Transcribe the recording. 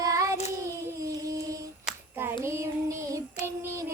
കളിയുണ്ണി പെണ്ണിനെ.